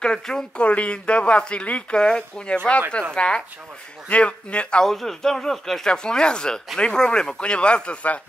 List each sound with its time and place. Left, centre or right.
0.0 s speech: centre
4.8 s speech: centre; by 8.2 s left